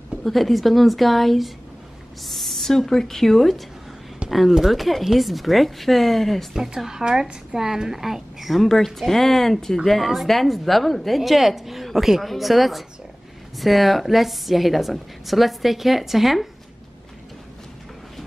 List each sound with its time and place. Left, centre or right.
0.2 s a woman's voice: centre
2.2 s a sound: centre
2.9 s a woman's voice: centre
6.9 s a woman's voice: right
8.6 s speech: centre
9.8 s a woman's voice: centre